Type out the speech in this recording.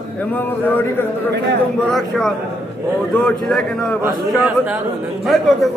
امام غوړي که مبارک شه. او دو چې دا کنه بس.